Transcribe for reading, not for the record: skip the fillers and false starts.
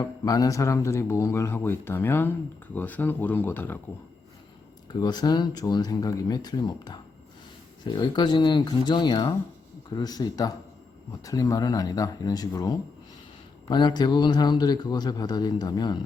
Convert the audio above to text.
많은 사람들이 무언가를 하고 있다면 그것은 옳은 거다라고. 그것은 좋은 생각임에 틀림없다. 그래서 여기까지는 긍정이야. 그럴 수 있다. 뭐 틀린 말은 아니다. 이런 식으로. 만약 대부분 사람들이 그것을 받아들인다면.